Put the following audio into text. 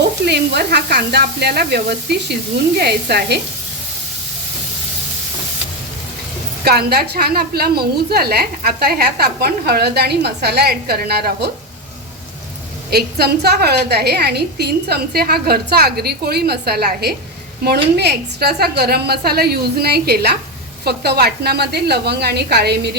फ्लेमवर हा कांदा आपल्याला व्यवस्थित शिजवून घ्यायचा आहे. कांदा छान आपला मऊ झालाय. आता ह्यात आपण हळद आणि मसाला ॲड करणार आहोत. 1 चमचा हळद आहे आणि 3 चमचे हा घरचा आगरी कोळी मसाला आहे, म्हणून मी एक्स्ट्राचा गरम मसाला यूज नाही केला. फक्त वाटणामध्ये लवंग आणि काळे मिरी.